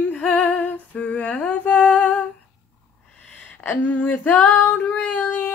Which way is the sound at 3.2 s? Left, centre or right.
Left.